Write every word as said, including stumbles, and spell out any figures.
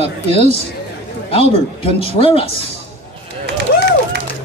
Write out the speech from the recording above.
Is Albert Contreras.